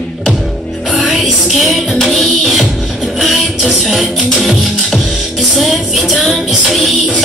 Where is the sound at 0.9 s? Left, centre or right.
Centre.